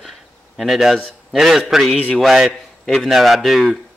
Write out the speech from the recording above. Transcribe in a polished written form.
And it is a pretty easy way, even though I do